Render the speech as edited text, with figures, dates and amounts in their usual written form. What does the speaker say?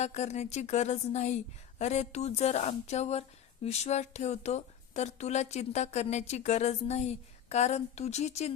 करण्याची गरज नाही. अरे, तू जर आमच्यावर विश्वास ठेवतो तर तुला चिंता करण्याची गरज नाही, कारण तुझी चिंता.